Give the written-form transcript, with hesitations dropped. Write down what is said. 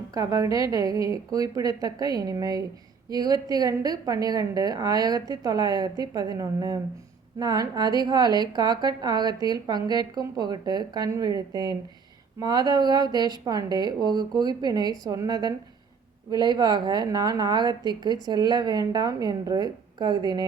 கபர்டே diary குறிப்பிடத்தக்க இனிமை. 22/12/1911. நான் அதிகாலை காக்கட் ஆரத்தியில் பங்கேற்கும் பொருட்டு கண் விழித்தேன். மாதவ்ராவ் தேஷ்பாண்டே ஒரு குறிப்பினை சொன்னதன் விளைவாக நான் ஆரத்திக்குச் செல்ல வேண்டாம் என்று கருதினேன்.